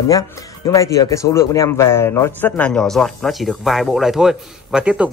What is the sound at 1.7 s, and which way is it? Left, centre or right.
Speech, left.